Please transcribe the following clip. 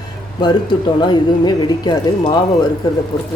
வறுத்துட்டோன்னா எதுவுமே வெடிக்காது. மாவை வறுக்கிறத பொறுத்து.